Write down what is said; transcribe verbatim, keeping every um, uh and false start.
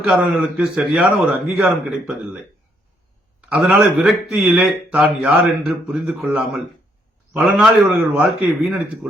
காரர்களுக்கு சரியான ஒரு அங்கீகாரம் கிடைப்பதில்லை. அதனால விரக்தியிலே தான் யார் என்று புரிந்து கொள்ளாமல் பல நாள் இவர்கள் வாழ்க்கையை வீணடித்துக்.